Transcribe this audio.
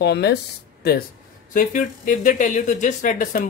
Form is this. So if they tell you to just write the symbol.